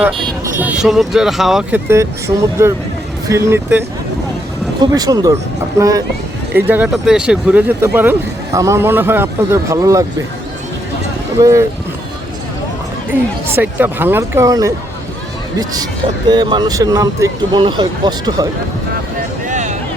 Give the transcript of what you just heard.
সমুদ্রের হাওয়া খেতে, সমুদ্রের ফিল নিতে খুবই সুন্দর। আপনি এই জায়গাটাতে এসে ঘুরে যেতে পারেন, আমার মনে হয় আপনাদের ভালো লাগবে। তবে এই সাইডটা ভাঙার কারণে বিচটাতে মানুষের নামতে একটু মনে হয় কষ্ট হয়।